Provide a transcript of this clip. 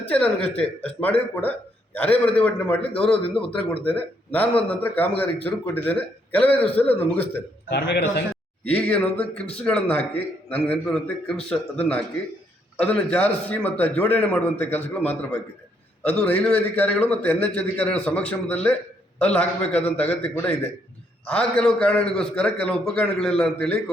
ನನಗಷ್ಟೇ. ಅಷ್ಟು ಮಾಡಿಯೂ ಕೂಡ ಯಾರೇ ಪ್ರತಿಭಟನೆ ಮಾಡಲಿ, ಗೌರವದಿಂದ ಉತ್ತರ ಕೊಡ್ತೇನೆ. ನಾನು ಬಂದ ನಂತರ ಕಾಮಗಾರಿಗೆ ಚುರುಕು ಕೊಟ್ಟಿದ್ದೇನೆ. ಕೆಲವೇ ದಿವಸದಲ್ಲಿ ಅದನ್ನು ಮುಗಿಸ್ತೇನೆ. ಕಾರ್ಮಿಕರ ಸಂಘ. ಈಗೇನೊಂದು ಕ್ರಿಪ್ಸ್ಗಳನ್ನು ಹಾಕಿ, ನನಗೆ ನೆನಪಿರುವಂತೆ ಕ್ರಿಪ್ಸ್ ಅದನ್ನು ಹಾಕಿ, ಅದನ್ನು ಜಾರಿಸಿ ಮತ್ತು ಜೋಡಣೆ ಮಾಡುವಂಥ ಕೆಲಸಗಳು ಮಾತ್ರ ಬಾಕಿ ಇದೆ. ಅದು ರೈಲ್ವೆ ಅಧಿಕಾರಿಗಳು ಮತ್ತು NH ಅಧಿಕಾರಿಗಳ ಸಮಕ್ಷಮದಲ್ಲೇ ಅಲ್ಲಿ ಹಾಕಬೇಕಾದಂಥ ಅಗತ್ಯ ಕೂಡ ಇದೆ. ಆ ಕೆಲವು ಕಾರಣಗಳಿಗೋಸ್ಕರ ಕೆಲವು ಉಪಕರಣಗಳಿಲ್ಲ ಅಂತೇಳಿ.